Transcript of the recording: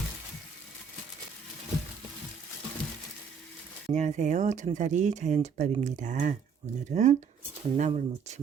안녕하세요. 참살이 자연집밥입니다. 오늘은 콩나물 무침.